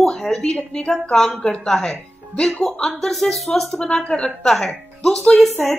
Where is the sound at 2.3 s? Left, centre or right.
Left.